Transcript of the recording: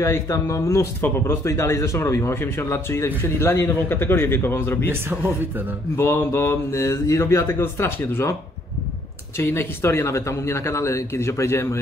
Ich tam no, mnóstwo po prostu i dalej zresztą robi. Ma 80 lat czy ileś, musieli dla niej nową kategorię wiekową zrobić. Niesamowite, no. Bo i robiła tego strasznie dużo. Czy inne historie nawet tam u mnie na kanale kiedyś opowiedziałem.